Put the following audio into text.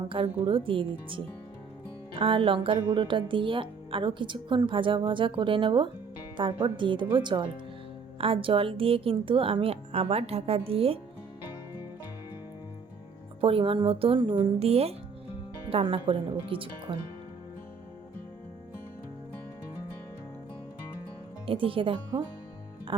লঙ্কার গুঁড়ো দিয়ে দিচ্ছি। আর লঙ্কার গুঁড়োটা দিয়ে আরও কিছুক্ষণ ভাজা ভাজা করে নেব, তারপর দিয়ে দেবো জল। আর জল দিয়ে কিন্তু আমি আবার ঢাকা দিয়ে পরিমাণ মতো নুন দিয়ে রান্না করে নেব কিছুক্ষণ। এদিকে দেখো।